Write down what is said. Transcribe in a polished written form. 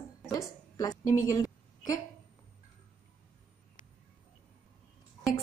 Plus ನಿಮಗೆ. Okay.